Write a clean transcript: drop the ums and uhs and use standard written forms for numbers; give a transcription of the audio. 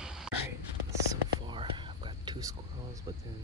Alright, so far I've got two squirrels within.